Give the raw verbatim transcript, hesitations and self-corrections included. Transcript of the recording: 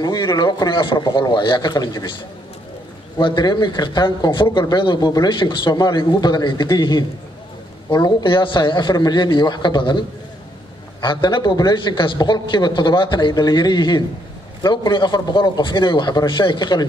Nagu yidhi laba kun iyo afar boqol waa yaa ka qalin jabisay. Waa dareemi kartaan Koonfur Galbeed oo populationka Soomaaliya ugu badan ay degan yihiin oo lagu qiyaasayo afar milyan iyo wax ka badan, haddana populationkaas boqolkiiba toddobaatan ay dhalinyaro yihiin, laba kun iyo afar boqol oo qof inay waxbarasho ay ka qalin.